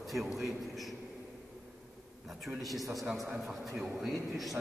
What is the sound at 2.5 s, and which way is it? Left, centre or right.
Speech, right.